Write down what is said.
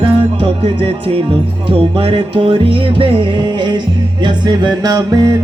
মারাত্মক যে ছিল তোমার পরিবেশ, ইয়াসরিব নামে।